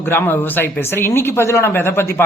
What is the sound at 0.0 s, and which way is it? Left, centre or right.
A man's voice, left.